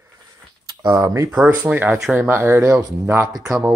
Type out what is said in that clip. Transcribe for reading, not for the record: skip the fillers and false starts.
Me personally, I train my Airedales not to come over.